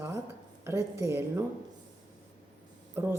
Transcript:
Так, ретельно.